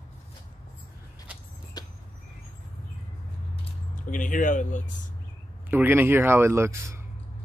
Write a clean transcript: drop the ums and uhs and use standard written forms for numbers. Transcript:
We're gonna hear how it looks. We're gonna hear how it looks.